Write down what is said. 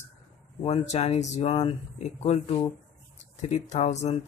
1 Chinese yuan equal to 3,000.